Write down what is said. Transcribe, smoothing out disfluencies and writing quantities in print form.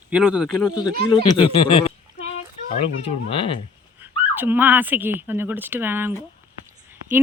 கீழே ஊத்துது, கீழே ஊத்துது, கீழே ஊத்துது. அவ்வளோ குடிச்சு விடுமா? சும்மா ஆசைக்கு கொஞ்சம் குடிச்சிட்டு வேணாங்கோ.